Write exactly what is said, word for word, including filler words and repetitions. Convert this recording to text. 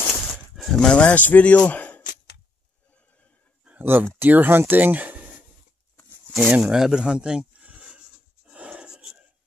In my last video, I love deer hunting and rabbit hunting.